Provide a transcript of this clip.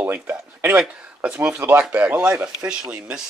Link that. Anyway, let's move to the black bag. Well, I've officially missed